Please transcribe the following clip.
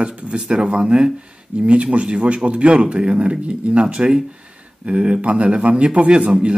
Wysterowany i mieć możliwość odbioru tej energii. Inaczej panele Wam nie powiedzą, ile